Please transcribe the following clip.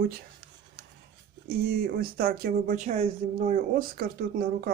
І ось так, я вибачаюсь, зі мною Оскар тут на руках.